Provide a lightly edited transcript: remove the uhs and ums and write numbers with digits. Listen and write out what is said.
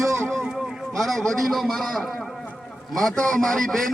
મારા વડીલો, મારા માતાઓ, મારી બહેનો.